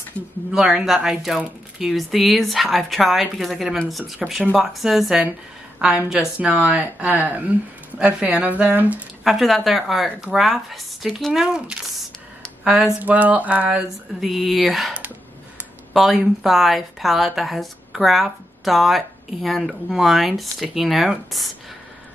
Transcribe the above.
Learned that I don't use these. I've tried because I get them in the subscription boxes and I'm just not a fan of them. After that, there are graph sticky notes, as well as the Volume 5 palette that has graph, dot, and lined sticky notes.